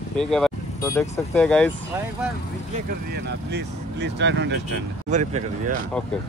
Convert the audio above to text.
ठीक है भाई, तो देख सकते हैं गाइस। भाई एक बार रिप्ले कर दीजिए ना, please please try to understand, एक बार रिप्ले कर दीजिए। ओके।